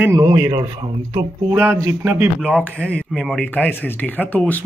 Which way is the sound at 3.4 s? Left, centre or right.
Left.